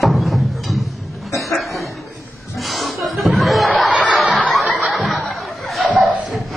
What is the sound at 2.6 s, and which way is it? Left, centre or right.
Music, centre.